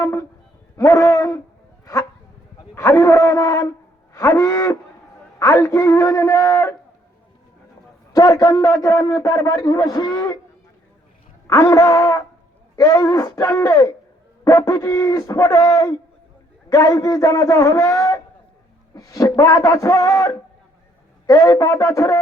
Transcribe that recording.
মরহুম হাবিবুর রহমান হাবিব আলগি ইউনিয়নের চরকান্দা গ্রামে তার বাড়ি নিবাসী। আমরা এই স্ট্যান্ডে প্রতিটি স্পটে গাইবি জানাজা হবে। বাদ আসর, এই বাদ আসরে।